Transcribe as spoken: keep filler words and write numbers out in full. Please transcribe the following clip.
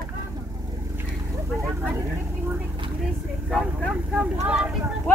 Come, come, come.